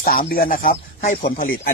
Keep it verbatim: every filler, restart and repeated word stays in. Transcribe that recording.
สามเดือนนะครับให้ผลผลิต